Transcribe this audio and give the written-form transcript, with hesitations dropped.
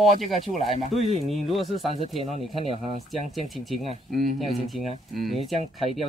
这个出来吗？对对，你如果是30天哦，你看了哈，这样轻轻啊，这样轻轻啊，你这样开掉。